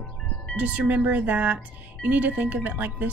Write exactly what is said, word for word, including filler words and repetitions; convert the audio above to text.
Just remember that you need to think of it like this.